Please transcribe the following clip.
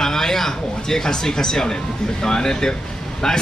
人啊，哇，这个较媠较少年，对，按呢对。来。